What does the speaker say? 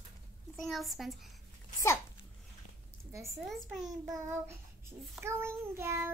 Nothing else spins. So, this is Rainbow. She's going out.